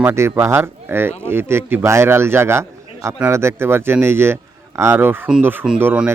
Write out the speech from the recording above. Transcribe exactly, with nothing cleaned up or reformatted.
মাটির পাহাড়, এটি একটি ভাইরাল জায়গা। আপনারা দেখতে পাচ্ছেন এই যে আরও সুন্দর সুন্দর অনেক।